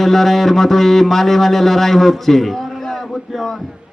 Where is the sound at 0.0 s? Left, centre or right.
Centre.